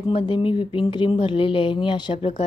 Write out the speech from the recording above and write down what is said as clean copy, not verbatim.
मध्ये मी whipping cream भरलेली आहे आणि अशा प्रकारे.